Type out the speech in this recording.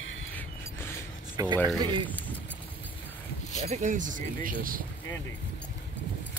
It's hilarious. I think he's just anxious. Andy.